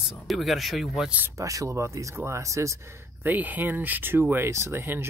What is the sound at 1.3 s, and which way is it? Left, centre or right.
Speech, right.